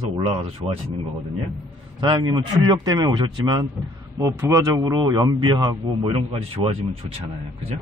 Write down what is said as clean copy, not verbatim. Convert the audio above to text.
올라가서 좋아지는 거거든요. 사장님은 출력 때문에 오셨지만 뭐 부가적으로 연비하고 뭐 이런 것까지 좋아지면 좋잖아요. 그죠?